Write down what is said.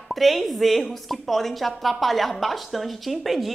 Três erros que podem te atrapalhar bastante, te impedir.